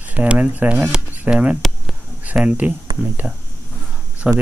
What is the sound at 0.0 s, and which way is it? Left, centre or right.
Speech, centre.